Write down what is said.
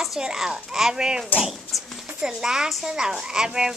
One I'll ever write. It's the last one I'll ever.